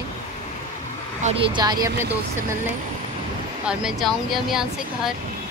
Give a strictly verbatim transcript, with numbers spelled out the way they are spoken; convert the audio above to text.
और ये जा रही है अपने दोस्त से मिलने और मैं जाऊंगी अब यहाँ से घर।